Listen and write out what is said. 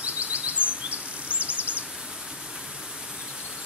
(no speech)